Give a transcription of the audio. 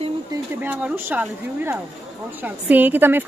Tem também agora o chale, viu, Iral? Sim, que também.